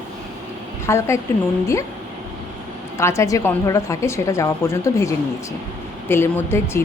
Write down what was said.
হালকা একটু নুন দিয়ে কাঁচা যে গন্ধটা থাকে সেটা যাওয়া পর্যন্ত ভেজে নিয়েছি। তেলের মধ্যে।